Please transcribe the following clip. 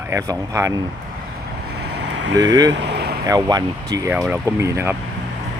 L 2000 หรือ L1 GL เราก็มีนะครับ